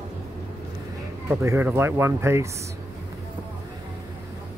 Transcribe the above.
Probably heard of like One Piece.